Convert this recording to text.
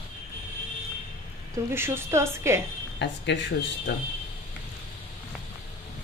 তুমি কি সুস্থ আজকে? আজকে সুস্থ।